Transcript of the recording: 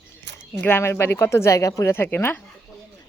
গ্রামের বাড়ি কত জায়গা পড়ে থাকে না।